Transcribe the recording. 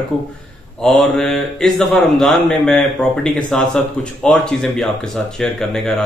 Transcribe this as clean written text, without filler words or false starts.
और इस दफ़ा रमज़ान में मैं प्रॉपर्टी के साथ साथ कुछ और चीज़ें भी आपके साथ शेयर करने का।